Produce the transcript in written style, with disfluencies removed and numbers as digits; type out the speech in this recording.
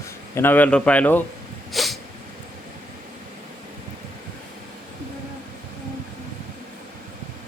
80,000 రూపాయలు.